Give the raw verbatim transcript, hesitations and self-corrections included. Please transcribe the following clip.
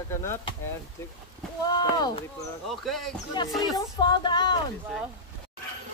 Coconut and take Wow. Okay, good. Careful you don't fall down.